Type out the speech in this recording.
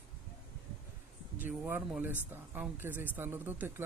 Gboard molesta, aunque se instaló otro teclado.